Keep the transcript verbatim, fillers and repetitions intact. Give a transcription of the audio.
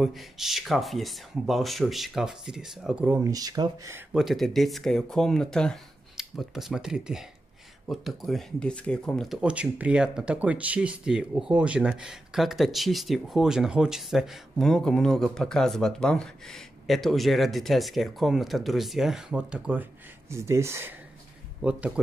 Шкаф есть, большой шкаф здесь, огромный шкаф. Вот это детская комната. Вот посмотрите, вот такая детская комната. Очень приятно, такой чистый, ухоженно, как-то чистый, ухоженно. Хочется много-много показывать вам. Это уже родительская комната, друзья. Вот такой здесь, вот такой.